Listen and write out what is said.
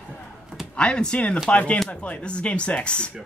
I haven't seen it in the 5 games I played. This is game 6.